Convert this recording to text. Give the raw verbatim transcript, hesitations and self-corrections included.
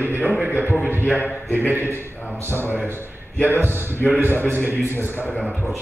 They don't make their profit here, they make it um, somewhere else. The others, to be honest, are basically using a scattergun approach.